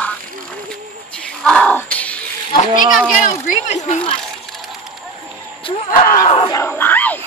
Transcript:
I think I'm General Grievous. We must. Still alive!